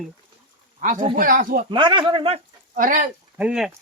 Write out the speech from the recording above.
હાસુ બોલ, હાસુ. મારા છોકરા બસ. અરે. હલે.